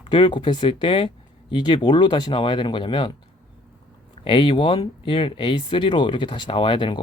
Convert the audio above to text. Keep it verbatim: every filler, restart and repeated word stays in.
곱했을 때 이게 뭘로 다시 나와야 되는 거냐면 에이원, 일, 에이쓰리로 이렇게 다시 나와야 되는 거.